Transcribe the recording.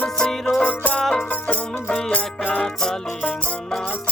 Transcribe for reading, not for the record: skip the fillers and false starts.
চিরকাল, ঘুম দিয়া কাটালি মনা।